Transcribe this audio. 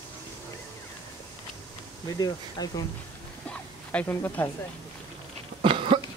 Video iPhone, iPhone কোথায়?